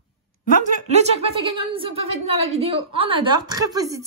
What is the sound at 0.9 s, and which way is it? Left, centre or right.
A woman's voice, centre.